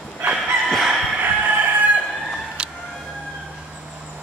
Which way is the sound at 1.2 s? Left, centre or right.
Right.